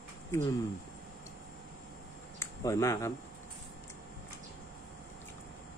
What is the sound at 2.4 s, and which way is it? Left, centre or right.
Speech, centre.